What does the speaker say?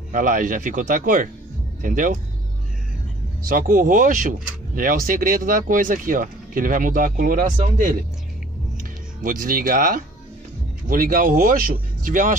Olha lá, já fica outra cor, entendeu? Só que o roxo é o segredo da coisa aqui, ó, que ele vai mudar a coloração dele. Vou desligar, vou ligar o roxo. Se tiver uma